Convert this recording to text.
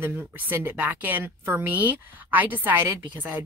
Then send it back in. For me, I decided, because I had